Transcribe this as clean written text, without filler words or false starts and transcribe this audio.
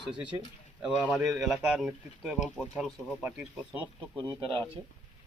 এসেছে এবং আমাদের এলাকার নেতৃত্ব এবং প্রধান সহ পার্টির সমস্ত কর্মী তারা আছে।